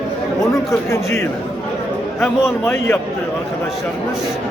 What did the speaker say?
Onun 40. Yılı. Hem o anmayı yaptı arkadaşlarımız.